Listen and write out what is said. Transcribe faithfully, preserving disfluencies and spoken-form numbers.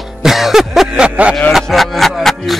Yeah, show this on T V.